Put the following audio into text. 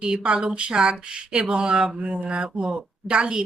পালং শাক এবং ডালিম।